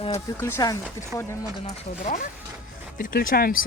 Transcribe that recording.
Підключаємо, підходимо до нашого дрона, підключаємося.